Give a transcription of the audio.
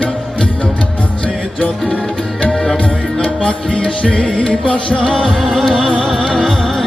দিলাম আছে যত, একটা ময়না পাখি সেই বাসা।